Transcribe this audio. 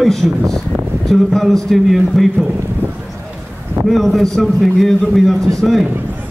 To the Palestinian people. Now there's something here that we have to say.